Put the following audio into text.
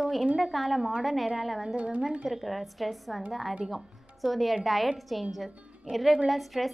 So இந்த கால modern எரால வந்து விமனுக்கு இருக்கிற ஸ்ட்ரெஸ் வந்து அதிகம். So their diet changes, irregular stress.